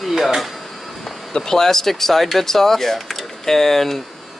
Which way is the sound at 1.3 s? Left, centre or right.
Centre.